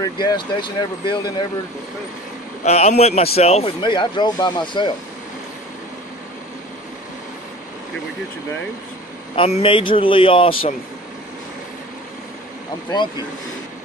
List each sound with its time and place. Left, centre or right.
0.0 s speech: centre
2.6 s speech: left
9.3 s speech: left